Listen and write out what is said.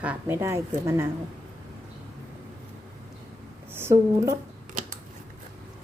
ขาดไม่ได้คือมะนาว สูรส